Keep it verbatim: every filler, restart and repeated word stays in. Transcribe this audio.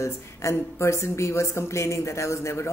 And person B was complaining that I was never